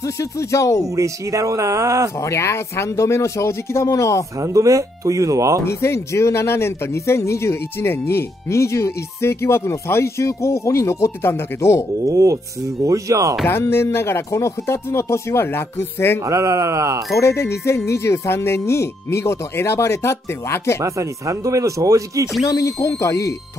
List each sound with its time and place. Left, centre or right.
0.0 s speech: left
0.8 s speech: right
2.1 s speech: left
4.4 s speech: right
5.7 s speech: left
12.1 s speech: right
13.5 s speech: left
16.3 s speech: right
17.1 s speech: left
20.8 s speech: right
22.5 s speech: left